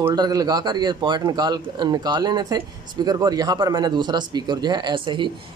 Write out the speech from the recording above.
Holder लगाकर ये point निकाल लेने थे स्पीकर को। और यहाँ पर मैंने दूसरा स्पीकर जो है ऐसे ही।